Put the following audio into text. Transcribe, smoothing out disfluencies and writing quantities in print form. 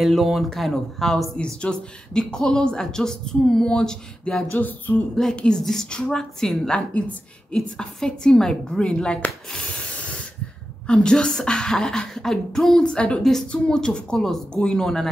Melon kind of house. Is just the colors are just too much. They are just too, like, it's distracting and it's affecting my brain. Like, I'm just, I don't, there's too much of colors going on, and